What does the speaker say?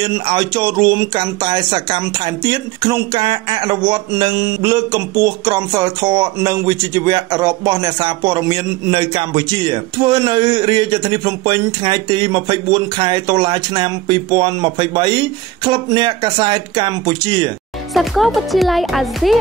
ឲ្យចូលរួមកាន់តែសកម្មថែមទៀតក្នុងការអនុវត្តនិងលើកកម្ពស់ក្រមសីលធម៌និងវិជ្ជាជីវៈរបស់អ្នកសារព័ត៌មាននៅកម្ពុជា។ ធ្វើនៅរាជធានីភ្នំពេញថ្ងៃទី24ខែតុលាឆ្នាំ2023 ក្លឹបអ្នកកាសែតកម្ពុជា។ សាកលវិទ្យាល័យអាស៊ី។